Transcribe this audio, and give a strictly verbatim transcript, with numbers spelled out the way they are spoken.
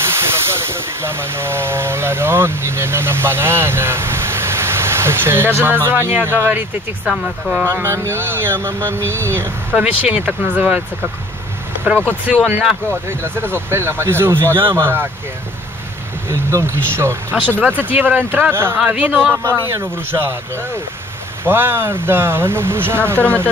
Tutti i locali si chiamano la rondine, Nana Banana. Даже название mia. Говорит этих самых... Mamma mia, mamma mia. Помещений так называется, как провокационно. Ecco, vedi, la sera sono bella, ma Come si chiama? Il Don Chisciotte. А что, двадцать евро entrata? А, вино, mamma mia, hanno bruciato. Guarda, l'hanno bruciato. На втором этаже.